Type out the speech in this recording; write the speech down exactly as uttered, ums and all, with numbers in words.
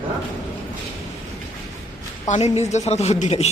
পানির নিচ দিয়ে ছাড়া তো বুদ্ধি নাই।